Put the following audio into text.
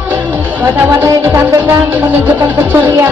Warna-warna yang ditampilkan menunjukkan keceriaan.